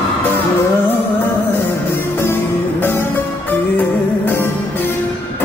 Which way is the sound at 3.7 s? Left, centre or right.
Left.